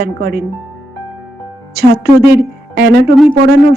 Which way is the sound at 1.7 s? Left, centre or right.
Right.